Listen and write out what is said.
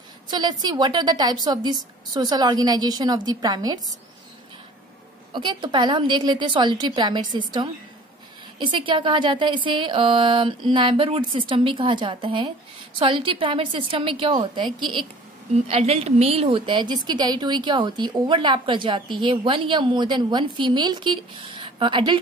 So let's see what are the types of this social organization of the primates. Okay, तो पहला हम देख लेते हैं solitary primate system. इसे क्या कहा जाता है? इसे नाइबरहुड सिस्टम भी कहा जाता है। Solitary primate system में क्या होता है कि एक एडल्ट मेल होता है जिसकी टेरिटोरी क्या होती है, ओवरलैप कर जाती है वन या more than one female की एडल्ट।